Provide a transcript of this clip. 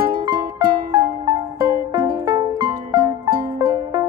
(no speech)